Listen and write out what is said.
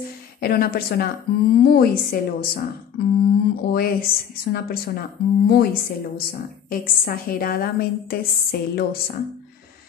Era una persona muy celosa, o es una persona muy celosa, exageradamente celosa.